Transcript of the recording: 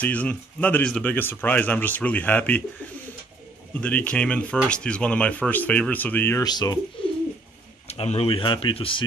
Season. Not that he's the biggest surprise, I'm just really happy that he came in first. He's one of my first favorites of the year, so I'm really happy to see.